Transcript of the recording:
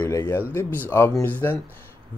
Öyle geldi. Biz abimizden.